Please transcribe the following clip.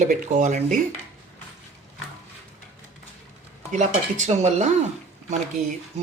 పెట్టుకోవాలండి. ఇలా పట్టించడం వల్ల మనకి.